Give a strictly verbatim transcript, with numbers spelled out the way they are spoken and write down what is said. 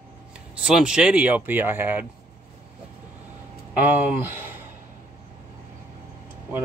Slim Shady L P I had. Um, what